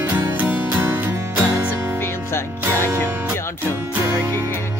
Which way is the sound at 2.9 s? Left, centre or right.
Right.